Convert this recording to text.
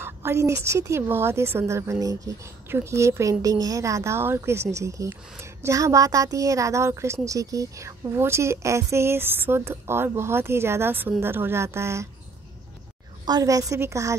और ये निश्चित ही बहुत ही सुंदर बनेगी, क्योंकि ये पेंटिंग है राधा और कृष्ण जी की। जहाँ बात आती है राधा और कृष्ण जी की, वो चीज़ ऐसे ही शुद्ध और बहुत ही ज़्यादा सुंदर हो जाता है। और वैसे भी कहा।